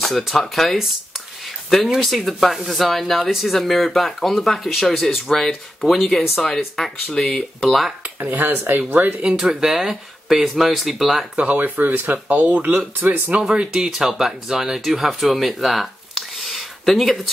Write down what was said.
To the Tuckcase. Then you receive the back design. Now this is a mirrored back. On the back it shows it as red, but when you get inside it's actually black, and it has a red into it there, but it's mostly black the whole way through. This kind of old look to it. It's not very detailed back design, I do have to admit that. Then you get the